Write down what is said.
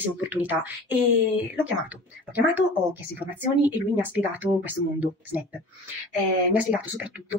Opportunità e l'ho chiamato, ho chiesto informazioni e lui mi ha spiegato questo mondo, Snap. Mi ha spiegato soprattutto